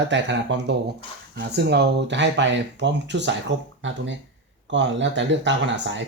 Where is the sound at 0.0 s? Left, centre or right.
Right.